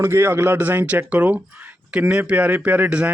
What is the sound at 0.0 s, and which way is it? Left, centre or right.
A man's voice, right.